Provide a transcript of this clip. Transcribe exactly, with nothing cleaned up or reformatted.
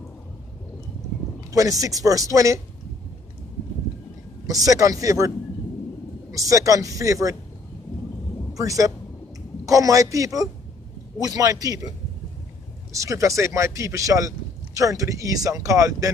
twenty-six verse twenty. My second favorite, my second favorite precept. Come, my people. Who is my people? The scripture said, my people shall turn to the east and call then.